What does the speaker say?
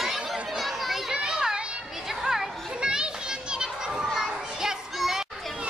Read your card. Read your card. Can I hand it? Yes, you may.